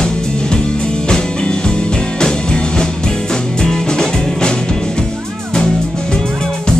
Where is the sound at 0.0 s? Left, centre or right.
Centre.